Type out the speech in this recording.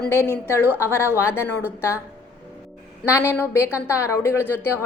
ನಿಂತಳು ಅವರ ವಾದ ನೋಡುತ್ತಾ. ನಾನೇನು ಬೇಕಂತ ಆ ರೌಡಿಗಳ ಜೊತೆ.